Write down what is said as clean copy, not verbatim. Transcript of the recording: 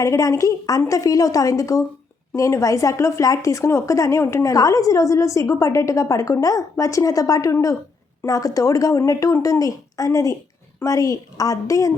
అడగడానికి అంత ఫీల్ అవుతావెందుకు? నేను వైజాగ్లో ఫ్లాట్ తీసుకుని ఒక్కదాన్నే ఉంటున్నాను. కాలేజీ రోజుల్లో సిగ్గుపడ్డట్టుగా పడకుండా వచ్చి నాతో పాటు ఉండు, నాకు తోడుగా ఉన్నట్టు ఉంటుంది అన్నది. మరి అద్దె ఎంత?